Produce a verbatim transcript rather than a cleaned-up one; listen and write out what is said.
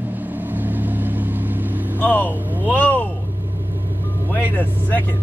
Oh, whoa! Wait a second.